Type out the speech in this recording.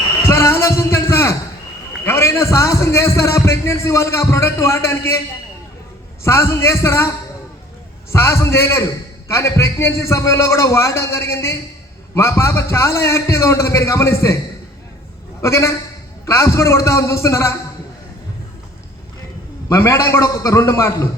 Sir ఆలోచించండి sir, ఎవరైనా సాహసం చేస్తారా ప్రెగ్నెన్సీ వాళ్ళకి ఆ ప్రోడక్ట్ వాడడానికి? సాహసం చేస్తారా? సాహసం చేయలేరు. కానీ ప్రెగ్నెన్సీ సమయంలో కూడా వాడడం జరిగింది. మా పాప చాలా యాక్టివ్గా ఉంటుంది మీరు గమనిస్తే. ఓకేనా? క్లాస్ కూడా కొడతామని చూస్తున్నారా? మా మేడం కూడా ఒక రెండు మాటలు.